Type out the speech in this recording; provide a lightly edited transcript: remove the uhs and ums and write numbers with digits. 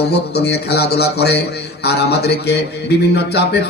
মত্ত নিয়ে খেলাধুলা করে, আর আমাদেরকে বিভিন্ন চাপে।